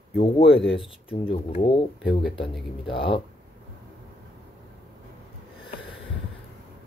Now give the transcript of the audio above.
요거에 대해서 집중적으로 배우겠다는 얘기입니다.